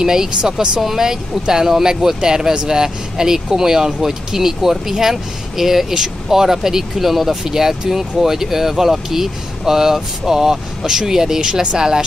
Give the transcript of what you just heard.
Melyik szakaszon megy, utána meg volt tervezve elég komolyan, hogy ki mikor pihen, és arra pedig külön odafigyeltünk, hogy valaki a süllyedés, leszállás.